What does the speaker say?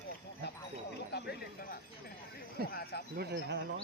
รุดเลย500